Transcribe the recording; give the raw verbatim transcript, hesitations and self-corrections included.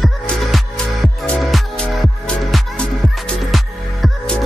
(no speech)